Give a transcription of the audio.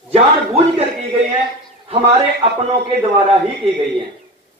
जानबूझकर की गई हैं, हमारे अपनों के द्वारा ही की गई हैं।